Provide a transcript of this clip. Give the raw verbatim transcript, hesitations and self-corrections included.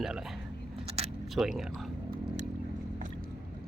อะไร สวยงาม